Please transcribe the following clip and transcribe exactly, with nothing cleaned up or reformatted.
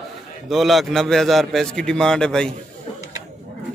दो लाख नब्बे हज़ार रुपये इसकी डिमांड है भाई।